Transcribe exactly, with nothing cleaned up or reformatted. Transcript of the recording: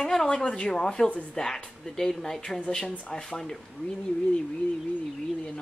Thing I don't like about the Georama fields is that the day to night transitions, I find it really, really, really, really, really annoying.